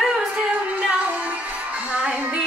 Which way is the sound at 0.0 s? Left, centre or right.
Centre.